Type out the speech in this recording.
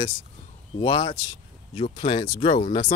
Watch your plants grow. Now,